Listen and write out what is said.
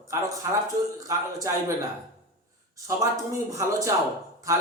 কারো খারাপ চাইবে না, সবার তুমি ভালো চাও। তাহলে।